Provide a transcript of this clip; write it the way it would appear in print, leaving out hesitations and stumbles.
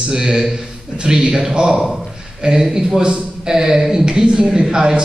tree at all. And it was increasing the height.